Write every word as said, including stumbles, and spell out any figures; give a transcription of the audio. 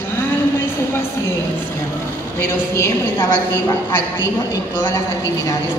Calma y su paciencia. Pero siempre estaba activa, activa en todas las actividades.